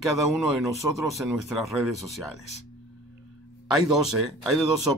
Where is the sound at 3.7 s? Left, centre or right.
Centre.